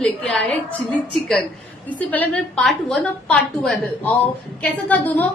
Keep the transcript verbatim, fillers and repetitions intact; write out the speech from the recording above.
लेके आए chilli chicken. इससे पहले मैंने पार्ट वन और पार्ट टू बनाया था और कैसा था दोनों।